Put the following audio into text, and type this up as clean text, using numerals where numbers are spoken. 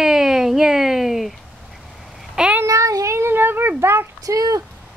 Yay! And now handing over back to